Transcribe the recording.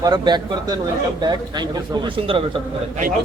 আবারও ব্যাক করতেন, welcome back. এবং খুবই সুন্দর হবে সব।